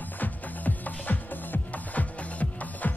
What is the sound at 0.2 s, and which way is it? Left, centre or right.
Music, left.